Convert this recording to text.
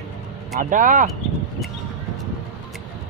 Ada.